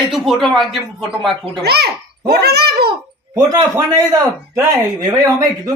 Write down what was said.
તું photo માંગજે, photo માંગ, photo માંગ. ફોટો લાવો. ફોટો ફોન નહીં દો. વેવાઈ અમે કીધું.